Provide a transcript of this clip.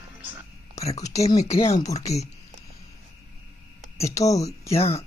Para que ustedes me crean, porque esto ya.